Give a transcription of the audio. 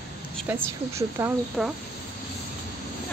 Je sais pas s'il faut que je parle ou pas.